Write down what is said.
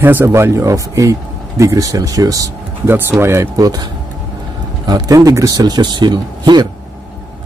Has a value of 8 degrees Celsius. That's why I put 10 degrees Celsius here.